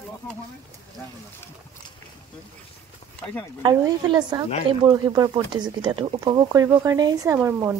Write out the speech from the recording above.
আৰু এইফালে চাওক, এই বৰশী বোৱাৰ প্ৰতিযোগিতাটো উপভোগ কৰিবৰ কাৰণে আহিছে আমাৰ মন।